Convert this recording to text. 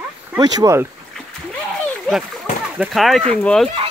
Which world? The kayaking world.